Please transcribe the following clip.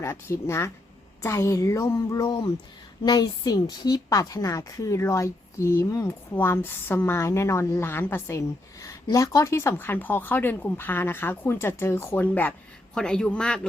อาทิตย์นะ ใจล่มๆในสิ่งที่ปรารถนาคือรอยยิ้ม ความ smile แน่นอน1,000,000%และก็ที่สำคัญพอเข้าเดือนกุมภานะคะ คุณจะเจอคนแบบคนอายุมาก